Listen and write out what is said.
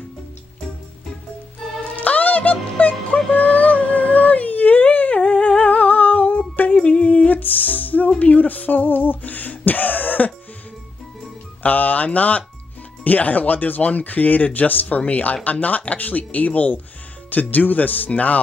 I got the big quiver! Yeah, baby, it's so beautiful. I'm not... Yeah, there's one created just for me. I'm not actually able to do this now.